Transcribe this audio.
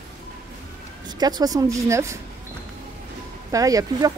4,79 €. Pareil, il y a plusieurs